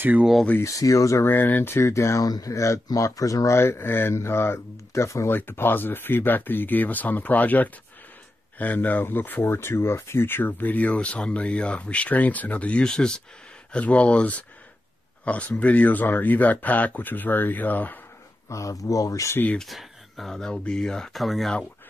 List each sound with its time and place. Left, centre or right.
0.6 s speech: left
1.2 s speech: left
4.1 s speech: left
5.3 s speech: left
12.8 s speech: centre
13.7 s speech: left
18.5 s speech: left
19.6 s speech: centre
21.1 s speech: centre